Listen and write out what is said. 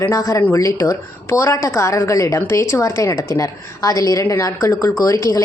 கருணாகரன் உள்ளிட்டோர் போராட்டக்காரர்களிடம் பேச்சுவார்த்தை நடத்தினர். அதில் 2 நாட்களுக்குள் கோரிக்கைகளை